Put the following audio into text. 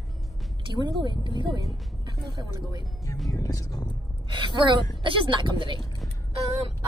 Do you want to go in? Do we go in? I don't know if I want to go in. Yeah, me neither. Let's just go home. Bro, let's just not come today.